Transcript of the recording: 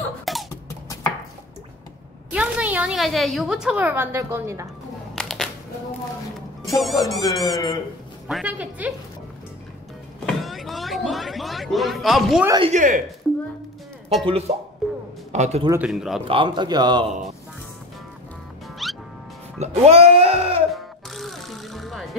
귀염둥이 연희가 이제 유부초밥을 만들 겁니다. 초밥인데. 괜찮겠지? 아, 뭐야 이게? 밥 돌렸어? 아, 또 돌렸더님들아. 깜짝이야. 와! 뒤집는 거 아니야?